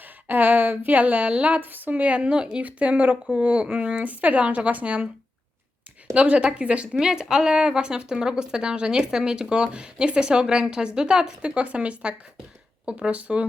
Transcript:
Wiele lat w sumie, no i w tym roku stwierdzałam, że właśnie dobrze taki zeszyt mieć, ale właśnie w tym roku stwierdziłam, że nie chcę mieć go, nie chcę się ograniczać do dat, tylko chcę mieć tak po prostu.